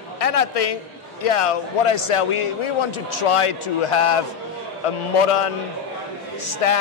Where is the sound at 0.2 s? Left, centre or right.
Left.